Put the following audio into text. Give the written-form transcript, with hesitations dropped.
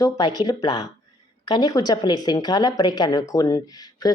ทั่วไปคิดหรือเปล่า การที่คุณจะผลิตสินค้าและบริการของคุณเพื่อ